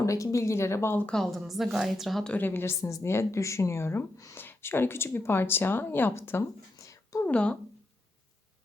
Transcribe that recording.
Buradaki bilgilere bağlı kaldığınızda gayet rahat örebilirsiniz diye düşünüyorum. Şöyle küçük bir parça yaptım. Burada.